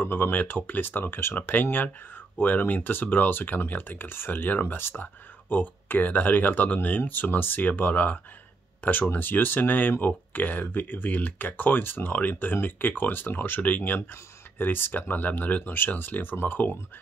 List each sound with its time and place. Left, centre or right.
0.0 s speech: left